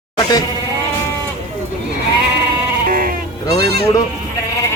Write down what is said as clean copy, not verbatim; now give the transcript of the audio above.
1 23.